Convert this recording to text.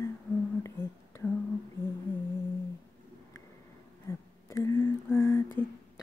우리 토비. 앞들과.